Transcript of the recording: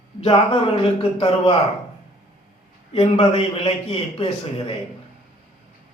ஜாதகர்களுக்கு தருவார் என்பதை விளக்கி பேசுகிறேன்.